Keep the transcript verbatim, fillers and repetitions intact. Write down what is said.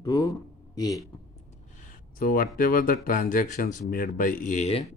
To A. So whatever the transactions made by A.